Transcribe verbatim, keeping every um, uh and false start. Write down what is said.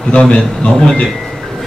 그 다음에 너무 이제.